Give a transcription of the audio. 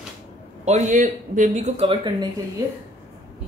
और ये बेबी को कवर करने के लिए।